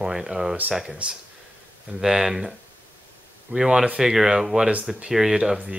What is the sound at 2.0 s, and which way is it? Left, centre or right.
Speech, centre.